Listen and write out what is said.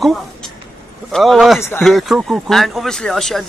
Cool. Oh, ouais, cool. And obviously I showed.